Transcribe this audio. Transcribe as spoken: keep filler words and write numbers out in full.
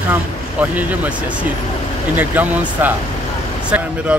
Come Ohene Mercy Asiedu in a Gramon style. Meda.